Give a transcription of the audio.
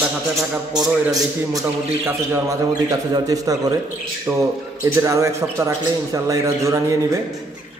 খাঁচায় থাকার পরও এরা দেখি মোটামুটি কাছে যাওয়ার, মাঝে মধ্যেই কাছে যাওয়ার চেষ্টা করে। তো এদের আরও এক সপ্তাহ রাখলে ইনশাল্লাহ এরা জোড়া নিয়ে নিবে।